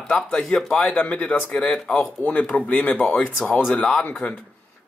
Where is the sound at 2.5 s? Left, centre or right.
Left.